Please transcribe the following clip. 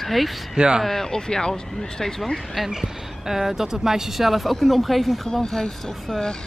Heeft. Ja. Of ja, nog steeds woont. En dat het meisje zelf ook in de omgeving gewoond heeft. Of,